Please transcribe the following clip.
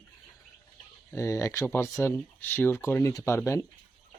100% sure করে নিতে পারবেন।